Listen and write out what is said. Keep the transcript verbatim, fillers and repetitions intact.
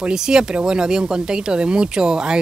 Policía, pero bueno, había un contexto de mucho.